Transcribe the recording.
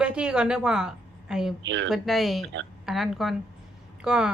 เวทีก่อนเด้อพ่อ ให้เพิ่นได้อันนั้นก่อน ก็